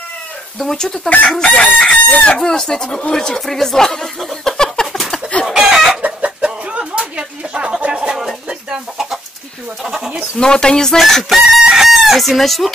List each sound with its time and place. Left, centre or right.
0.6 s speech: centre
1.4 s chicken: left
2.2 s speech: centre
4.2 s a sound: centre
5.5 s chicken: centre
6.0 s a sound: right
7.9 s bird: centre
9.8 s speech: centre
10.3 s speech: centre
11.0 s chicken: centre